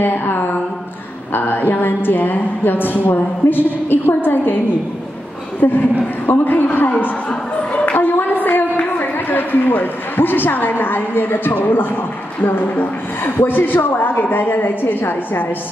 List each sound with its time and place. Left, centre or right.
0.0 s a sound: left
1.3 s a woman's voice: left
5.6 s a woman's voice: left
8.0 s a woman's voice: left